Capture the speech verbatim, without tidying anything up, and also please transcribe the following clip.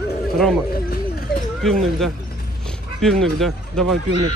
Рома, півник де? Півник де? Давай півник.